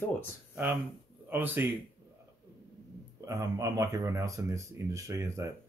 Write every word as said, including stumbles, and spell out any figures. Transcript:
Thoughts? Um, obviously, um, I'm like everyone else in this industry, is that